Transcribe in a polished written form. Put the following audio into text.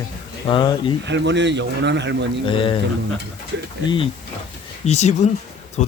아, 이 할머니는 영원한 할머니인 예. 거예요. 이 집은.